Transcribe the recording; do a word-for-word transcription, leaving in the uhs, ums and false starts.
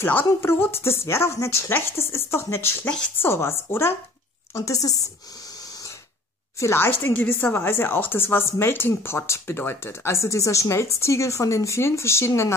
Fladenbrot, das wäre doch nicht schlecht, das ist doch nicht schlecht sowas, oder? Und das ist vielleicht in gewisser Weise auch das, was Melting Pot bedeutet. Also dieser Schmelztiegel von den vielen verschiedenen.